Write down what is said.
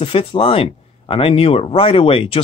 The fifth line, and I knew it right away just